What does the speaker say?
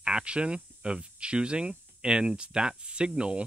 action of choosing, and that signal.